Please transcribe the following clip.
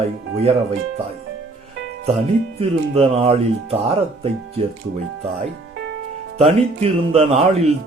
உயர வைத்தாய். தனித்திருந்த நாளில் தாரத்தை சேர்த்து வைத்தாய். தனித்திருந்த நாளில்.